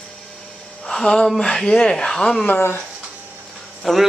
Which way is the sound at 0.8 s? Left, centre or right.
Centre.